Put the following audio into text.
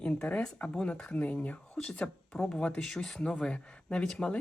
Інтерес або натхнення. Хочеться пробувати щось нове, навіть маленьке.